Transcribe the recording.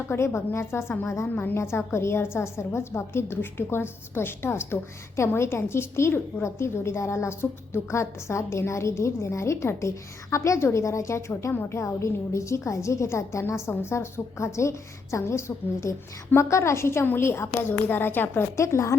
कडे बघण्याचा, समाधान मानण्याचा, करिअरचा सर्वच बाबतीत दृष्टिकोन स्पष्ट असतो. त्यामुळे त्यांची स्थिर वृत्ती जोडीदाराला सुख दुःखात साथ देणारी, धीर देणारी ठरते. आपल्या जोडीदाराच्या छोट्या मोठ्या आवडीनिवडीची काळजी घेतात. त्यांना संसार सुखाचे चांगले सुख मिळते. मकर राशीच्या मुली आपल्या जोडीदाराच्या प्रत्येक लहान.